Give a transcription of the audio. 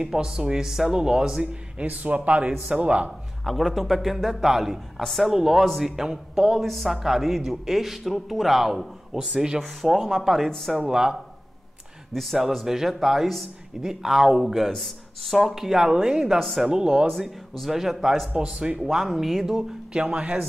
Possuir celulose em sua parede celular. Agora tem um pequeno detalhe: a celulose é um polissacarídeo estrutural, ou seja, forma a parede celular de células vegetais e de algas. Só que além da celulose, os vegetais possuem o amido, que é uma